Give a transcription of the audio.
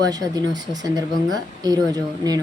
భాషా దినోత్సవ సందర్భంగా ఈరోజు నేను.